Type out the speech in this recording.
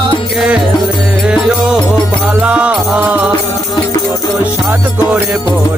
গেলে ও বালা, বড় সাধ করে।